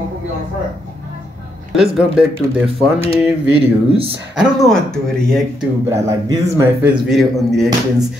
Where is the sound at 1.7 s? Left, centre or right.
Centre.